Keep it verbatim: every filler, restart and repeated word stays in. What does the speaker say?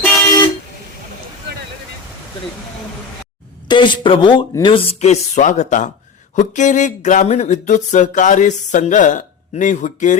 ತೇಜ್ ಪ್ರಭು ನ್ಯೂಸ್ಗೆ ಸ್ವಾಗತ. ಹುಕ್ಕೇರಿ ಗ್ರಾಮೀಣ ವಿದ್ಯುತ್ ಸಹಕಾರಿ ಸಂಘ ನಿ ಹುಕ್ಕೇರಿ.